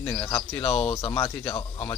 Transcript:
หนึ่งนะครับ ที่เราสามารถที่จะเอามา